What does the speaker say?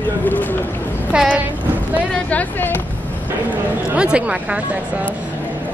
Okay. Later, drive safe. I'm gonna take my contacts off.